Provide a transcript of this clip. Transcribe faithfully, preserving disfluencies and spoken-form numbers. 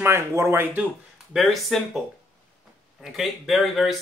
Mine, what do I do? Very simple. Okay, very, very